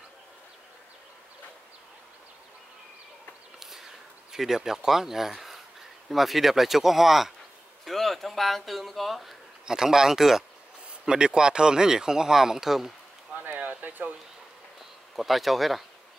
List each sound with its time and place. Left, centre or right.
4.3 s speech: centre
13.3 s a sound: right
15.1 s speech: centre